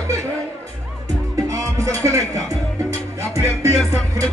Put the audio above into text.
Mr. Selector, you play bass song for the